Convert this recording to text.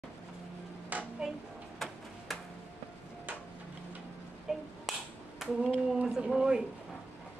はい。はい。おー、すごい。